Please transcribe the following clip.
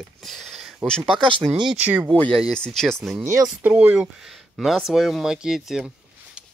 В общем, пока что ничего я, если честно, не строю на своем макете.